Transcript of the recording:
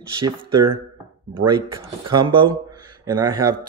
Shifter brake combo, and I have